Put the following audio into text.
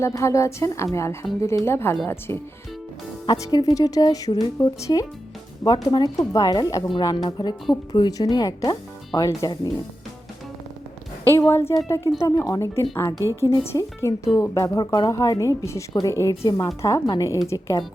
ভালো আছেন। আমি আলহামদুলিল্লাহ ভালো আছি। আজকের ভিডিওটা শুরুই করছি বর্তমানে খুব ভাইরাল এবং রান্নাঘরে খুব প্রয়োজনীয় একটা অয়েল জার নিয়ে। এই অয়েল জারটা কিন্তু আমি অনেক দিন আগেই কিনেছি, কিন্তু ব্যবহার করা হয়নি। বিশেষ করে এর যে মাথা, মানে এই যে ক্যাপ।